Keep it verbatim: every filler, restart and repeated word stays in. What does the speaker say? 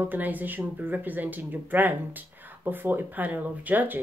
Organization will be representing your brand before a panel of judges.